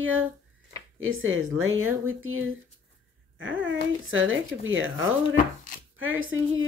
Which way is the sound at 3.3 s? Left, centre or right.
Right.